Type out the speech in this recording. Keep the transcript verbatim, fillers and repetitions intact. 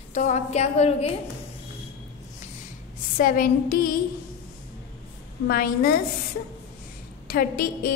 तो आप क्या करोगे, seventy minus thirty.